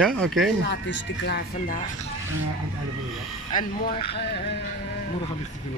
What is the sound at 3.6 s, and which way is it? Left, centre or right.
Speech, left.